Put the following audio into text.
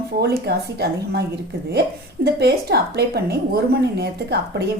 Folic acid அதிகமாக இருக்குது. இந்த பேஸ்ட்டை அப்ளை பண்ணி 1 மணி நேரத்துக்கு அப்படியே